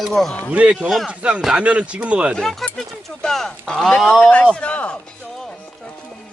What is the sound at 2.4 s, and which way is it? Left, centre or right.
Speech, centre.